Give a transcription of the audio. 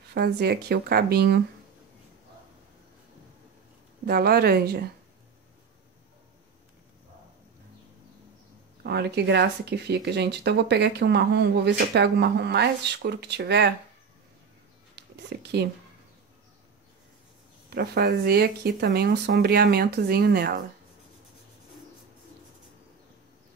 Fazer aqui o cabinho da laranja. Olha que graça que fica, gente. Então, eu vou pegar aqui um marrom, vou ver se eu pego o marrom mais escuro que tiver. Esse aqui. Pra fazer aqui também um sombreamentozinho nela.